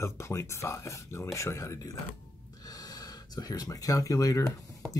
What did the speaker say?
of 0.5. Now let me show you how to do that. So here's my calculator. You